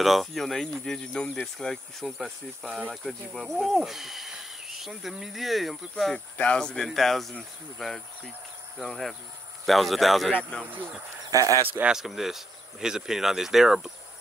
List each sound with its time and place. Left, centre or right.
0.0 s speech: centre
6.1 s speech: centre
10.5 s speech: centre
11.3 s speech: right
11.9 s speech: centre